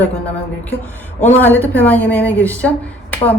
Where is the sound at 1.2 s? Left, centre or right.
Centre.